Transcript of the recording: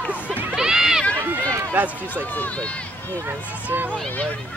That's just like, hey man, it's the ceremony wedding.